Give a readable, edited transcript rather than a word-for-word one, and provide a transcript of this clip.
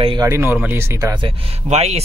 गाड़ी नॉर्मली इसी तरह से। भाई।